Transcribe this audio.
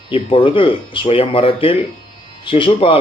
இப்பொழுது சுயம்வரத்தில் சிசுபால.